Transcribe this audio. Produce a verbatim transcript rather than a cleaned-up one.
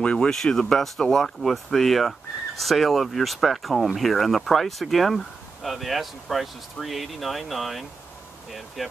We wish you the best of luck with the uh, sale of your spec home here. And the price again? Uh, the asking price is three eighty-nine nine, and if you have